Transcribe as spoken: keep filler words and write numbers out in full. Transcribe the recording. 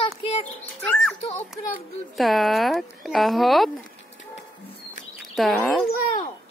Tak, jak, jak se to opravdu Tak, a hop. Tak. Wow.